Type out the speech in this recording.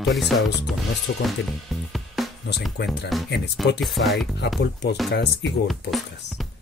Actualizados con nuestro contenido. Nos encuentran en Spotify, Apple Podcasts y Google Podcasts.